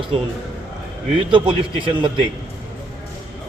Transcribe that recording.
असून विविध पोलीस स्टेशनमध्ये.